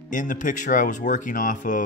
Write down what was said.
In the picture I was working off of,